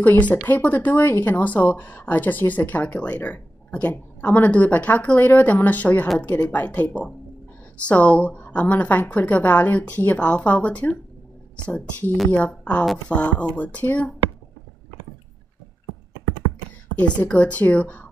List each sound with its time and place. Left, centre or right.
0.0 s a woman's voice: centre
17.0 s a woman's voice: centre